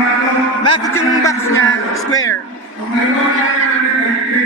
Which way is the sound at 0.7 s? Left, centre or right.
Centre.